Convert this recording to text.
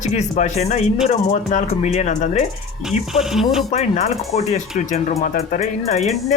Portuguese ಭಾಷೆಯನ್ನು 234 million ಅಂತಂದರೆ 23.4 ಕೋಟಿಯಷ್ಟು ಜನರು ಮಾತಾಡ್ತಾರೆ. ಇನ್ನು ಎಂಟನೇ